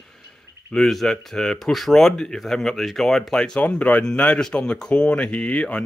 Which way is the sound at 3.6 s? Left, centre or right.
Left.